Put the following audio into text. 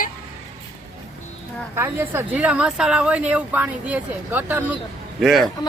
કાયદેસર જીરા મસાલા હોય ને એવું પાણી દે છે ગટરનું. હે.